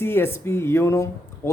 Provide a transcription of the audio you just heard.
SP, YONO.